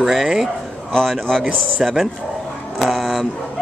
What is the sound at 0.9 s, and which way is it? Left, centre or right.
Speech, centre.